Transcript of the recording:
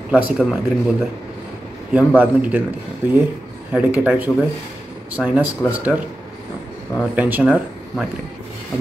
Classical migraine बोलते हैं। ये हम बाद में डिटेल में देखेंगे। तो ये हेडेक के टाइप्स हो गए, sinus, cluster, tension और माइग्रेन। अब।